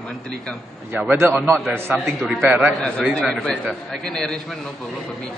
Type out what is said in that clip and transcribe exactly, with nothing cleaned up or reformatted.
Monthly come. Yeah, whether or not there's something to repair, right? It's really Yeah, something repair. three hundred fifty. I can arrangement, no problem for me.